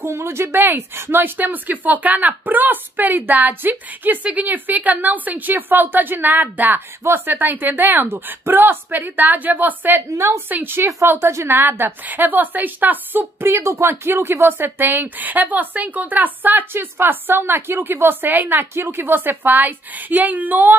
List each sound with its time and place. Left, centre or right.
0.0 s a woman's voice: right
10.0 s a woman's voice: right
10.5 s a woman's voice: right